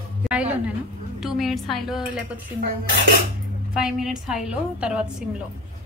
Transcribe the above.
హైలో నేను 2 మినిట్స్ హైలో లేకపోతే సిమ్లో, 5 మినిట్స్ హైలో, తర్వాత సిమ్లో.